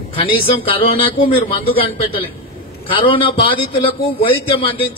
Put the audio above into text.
కనీసం కరోనాకు మీరు మందు కనిపెట్టలే, కరోనా బాధితులకు వైద్యం అందించ.